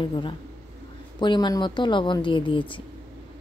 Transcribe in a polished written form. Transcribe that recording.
গুঁড়া, পরিমাণ মতো লবণ দিয়ে দিয়েছি।